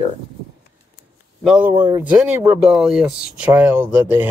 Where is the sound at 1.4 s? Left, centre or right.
Centre.